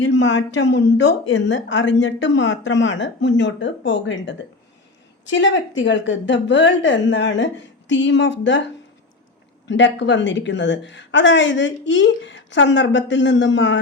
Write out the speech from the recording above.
മാറ്റമുണ്ടോ എന്ന് അറിഞ്ഞിട്ട് മാത്രമാണ് മുന്നോട്ട് പോകേണ്ടത്. ചില വ്യക്തികൾക്ക് the world എന്നാണ് theme of the deck വന്നിരിക്കുന്നത്. അതായത് ഈ സന്ദർഭത്തിൽ നിന്ന്